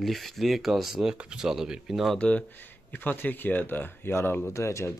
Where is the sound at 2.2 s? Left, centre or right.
Centre.